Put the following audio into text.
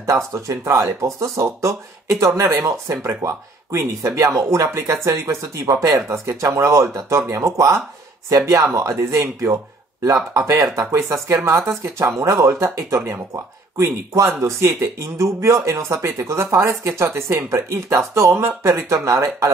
Tasto centrale posto sotto e torneremo sempre qua. Quindi se abbiamo un'applicazione di questo tipo aperta, schiacciamo una volta, torniamo qua. Se abbiamo ad esempio aperta questa schermata, schiacciamo una volta e torniamo qua. Quindi quando siete in dubbio e non sapete cosa fare, schiacciate sempre il tasto Home per ritornare alla